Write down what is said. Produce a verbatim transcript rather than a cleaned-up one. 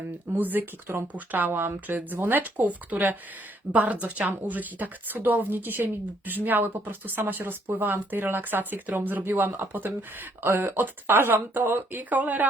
muzyki, którą puszczałam, czy dzwoneczków, które bardzo chciałam użyć i tak cudownie dzisiaj mi brzmiały, po prostu sama się rozpływałam w tej relaksacji, którą zrobiłam, a potem e, odtwarzam to i cholera.